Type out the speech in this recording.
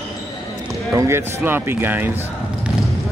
Don't get sloppy, guys.